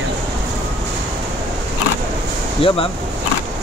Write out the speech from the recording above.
Yeah, ma'am.